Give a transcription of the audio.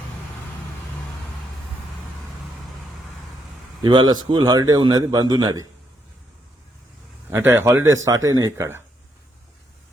ఇవాళ school holiday ఉన్నది, బంద్ ఉన్నది. అంటే హాలిడే స్టార్ట్ అయినాయి ఇక్కడ.